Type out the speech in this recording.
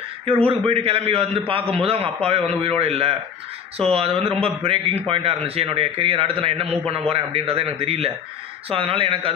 இவர் ஊருக்கு போயிட்டு கிளம்பி வந்து பார்க்கும்போது அவங்க அப்பாவே வந்து உயிரோடு இல்லை. ஸோ அது வந்து ரொம்ப பிரேக்கிங் பாயிண்ட்டாக இருந்துச்சு. என்னுடைய கெரியர் அடுத்து நான் என்ன மூவ் பண்ண போகிறேன் அப்படின்றது எனக்கு தெரியல. ஸோ அதனால் எனக்கு அது.